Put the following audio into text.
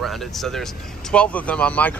Around it. So there's 12 of them on my